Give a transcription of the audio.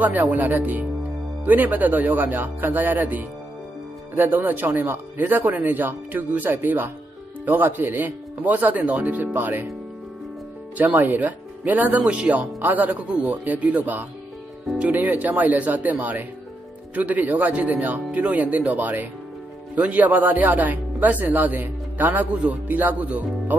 ဂများဝင်လာတတ်သည်။သွေးနှင့်ပတ်သက်သောရောဂါများခံစားရတတ်သည်။အသက်36နှစ်မှ47နှစ်ကြားအထူးဂရုစိုက်ပေးပါ။ရောဂါဖြစ်လျှင်မပေါ်ဆသင့်သောနှစ်ဖြစ်ပါတယ်။ကျန်းမာရေးအတွက်မျက်လန်းသက်မှုရှိအောင်အားစားတစ်ခုခုကိုအမြဲပြုလုပ်ပါ။ကြိုတင်၍ကျန်းမာရေးလည်းစားသင့်ပါတယ်။အထူးသဖြင့်ရောဂါကျင့်စဉ်များပြုလုပ်ရန်သင့်တော်ပါတယ်။ယုံကြည်ရာဘာသာတရားအတိုင်းအပတ်စဉ်လစဉ်ဒါနကုသိုလ်သီလကုသိုလ်ဘာ